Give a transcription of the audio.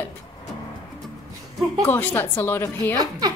Gosh, that's a lot of hair.